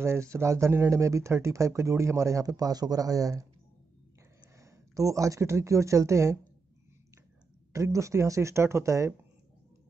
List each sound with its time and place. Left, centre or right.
0.0 s speech: right
4.6 s a woman's voice: right
7.7 s speech: right